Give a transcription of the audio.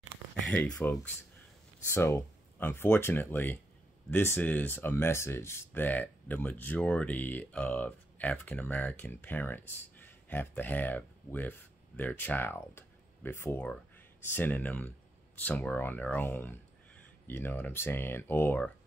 Hey folks, so unfortunately, this is a message that the majority of African American parents have to have with their child before sending them somewhere on their own, you know what I'm saying, or